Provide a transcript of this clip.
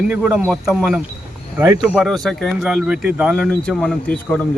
అన్నీ కూడా మొత్తం మనం రైతు భరోసా కేంద్రాలు పెట్టి దానిలో నుంచి మనం తీసుకోవడం.